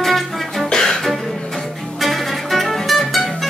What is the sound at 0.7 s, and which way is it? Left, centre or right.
Music, centre.